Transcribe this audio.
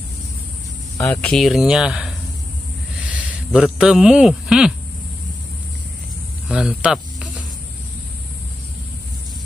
Akhirnya bertemu. Mantap.